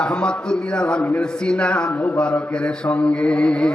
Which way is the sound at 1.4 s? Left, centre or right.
Centre.